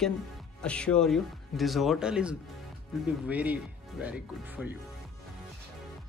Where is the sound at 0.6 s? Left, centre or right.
Centre.